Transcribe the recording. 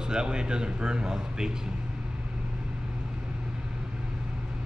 So that way it doesn't burn while it's baking.